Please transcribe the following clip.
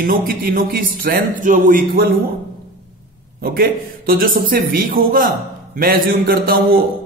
तीनों की तीनों की स्ट्रेंथ जो है वो इक्वल हो। ओके, तो जो सबसे वीक होगा मैं एज्यूम करता हूं वो।